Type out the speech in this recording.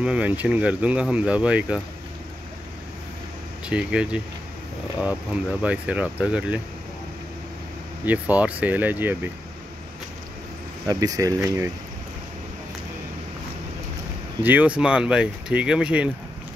मैं मेंशन कर दूंगा हमज़ा भाई का, ठीक है जी। आप हमज़ा भाई से राब्ता कर लें। ये फॉर सेल है जी, अभी अभी सेल नहीं हुई जी। उस्मान भाई ठीक है मशीन।